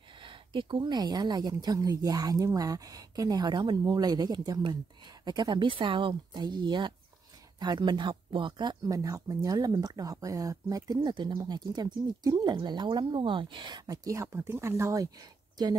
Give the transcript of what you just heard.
Cái cuốn này á, là dành cho người già, nhưng mà cái này hồi đó mình mua là để dành cho mình. Và các bạn biết sao không? Tại vì á, hồi mình học Word á, mình nhớ là mình bắt đầu học máy tính là từ năm 1999 lần, là lâu lắm luôn rồi, mà chỉ học bằng tiếng Anh thôi. Cho nên.